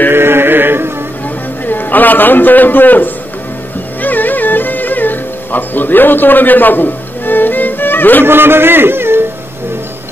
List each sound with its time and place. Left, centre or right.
0.1 s music: right
1.7 s a man's voice: left
4.0 s music: left
8.3 s a man's voice: right